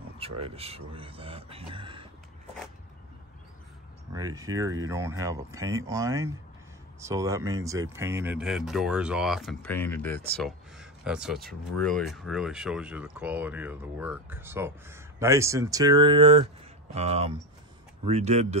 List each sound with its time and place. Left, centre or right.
0.2 s speech: right
4.1 s speech: centre